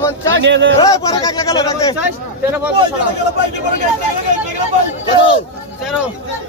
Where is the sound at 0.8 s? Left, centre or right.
Centre.